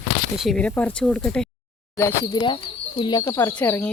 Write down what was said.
ശിബിര പറിച്ചു കൊടുക്കട്ടെ. ശിബിര പുല്ലൊക്കെ പറിച്ചിറങ്ങി.